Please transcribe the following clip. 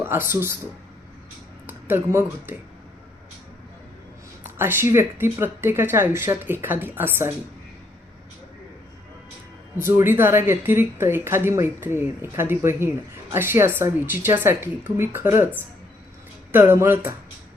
आसुसतो, तगमग होते. अशी व्यक्ती प्रत्येकाच्या आयुष्यात एखादी असावी. जोडीदाराव्यतिरिक्त एखादी मैत्रीण, एखादी बहीण अशी असावी जिच्यासाठी तुम्ही खरंच तळमळता.